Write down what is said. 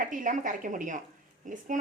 கட்டி இல்லாமல் கரைக்க முடியும். இந்த ஸ்பூன்.